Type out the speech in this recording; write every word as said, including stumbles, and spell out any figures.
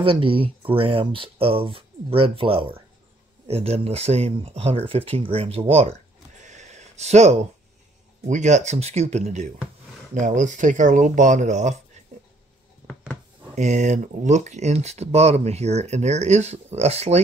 seventy grams of bread flour, and then the same hundred fifteen grams of water. So we got some scooping to do. Now let's take our little bonnet off and look into the bottom of here, and there is a slight